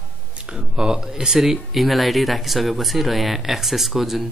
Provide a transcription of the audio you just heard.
यसरी email ID राखिसकेपछि र यहाँ एक्सेसको जुन।